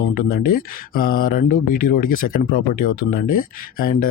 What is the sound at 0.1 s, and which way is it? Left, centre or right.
Speech, left.